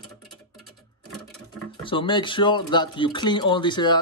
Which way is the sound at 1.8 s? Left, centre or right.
Centre.